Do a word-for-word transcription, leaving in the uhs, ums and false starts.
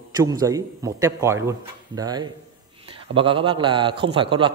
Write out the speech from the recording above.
Trung giấy, một tép còi luôn. Đấy. Báo cáo các bác là không phải con loa.